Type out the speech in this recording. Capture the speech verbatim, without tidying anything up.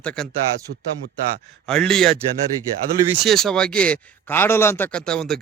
ಅಂತಕ್ಕಂಥ ಸುತ್ತಮುತ್ತ ಹಳ್ಳಿಯ ಜನರಿಗೆ, ಅದರಲ್ಲಿ ವಿಶೇಷವಾಗಿ ಕಾಡೋಲ ಅಂತಕ್ಕಂಥ ಒಂದು.